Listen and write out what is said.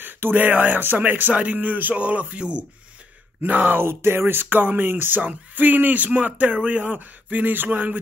Today I have some exciting news, all of you. Now there is coming some Finnish material, Finnish language.